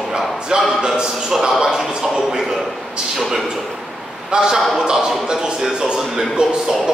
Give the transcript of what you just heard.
要，只要你的尺寸啊、弯曲都超过规格，机器就对不准。那像我早期我们在做实验的时候，是人工手动。